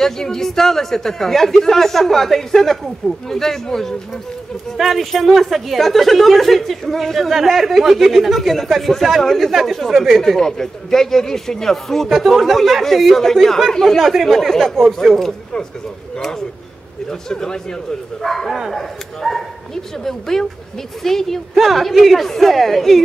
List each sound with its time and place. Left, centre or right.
0.0 s speech: centre
4.7 s speech: centre
10.2 s speech: centre
16.2 s speech: centre
18.2 s speech: centre